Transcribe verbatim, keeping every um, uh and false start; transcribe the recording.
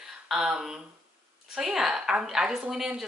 Um, so yeah, I'm, I just went in just